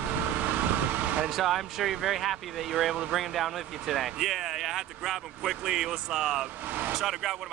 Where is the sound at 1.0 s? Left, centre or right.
Right.